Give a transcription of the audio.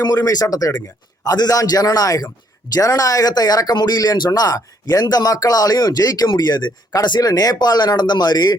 உரிமை சட்டத்தை எடுங்க. அதுதான் ஜனநாயகம். ஜனநாயகத்தை இறக்க முடியலன்னு சொன்னால் எந்த மக்களாலையும் ஜெயிக்க முடியாது. கடைசியில் நேபாளில் நடந்த மாதிரி.